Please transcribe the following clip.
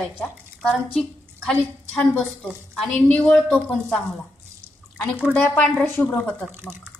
कारण चीक खाली छान बसतो आणि निवळतो पण चांगला आणि कुरड्या पांढऱ्या शुभ्र होतात मग.